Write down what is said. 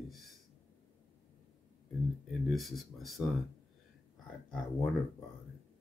And this is my son. I wonder about it.